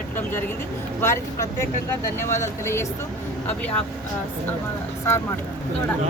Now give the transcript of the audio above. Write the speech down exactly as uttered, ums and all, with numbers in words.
పెట్టడం జరిగింది. వారికి ప్రత్యేకంగా ధన్యవాదాలు తెలియజేస్తూ అవి సార్ మాట్లాడుతారు.